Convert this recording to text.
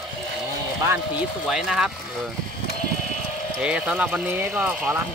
นี่บ้านสีสวยนะครับ โอเคสำหรับวันนี้ก็ขอลา